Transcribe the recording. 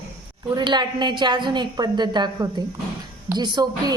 पुरी लाटण्याची अजून एक पद्धत दाखवते, जी सोपी.